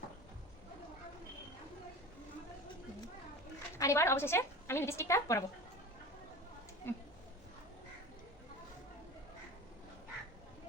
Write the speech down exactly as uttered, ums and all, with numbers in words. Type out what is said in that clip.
আর এবার অবশেষে আমি লিপস্টিকটা পরাবো।